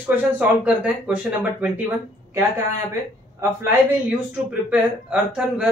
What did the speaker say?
Question solve करते हैं, question number 21। क्या कहा है यहाँ पे, a flywheel used to prepare earthenware